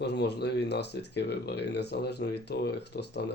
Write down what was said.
Також можливі наслідки виборів, незалежно від того, хто стане.